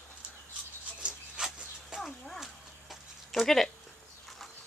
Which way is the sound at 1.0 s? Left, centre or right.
Centre.